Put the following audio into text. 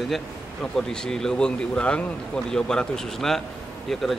Kondisi leuweung di urang, di Jawa Barat khususnya, ya.